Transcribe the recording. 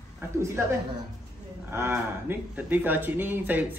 Ha, tu silap kan? Ha, ni tadi kalau cik ni saya.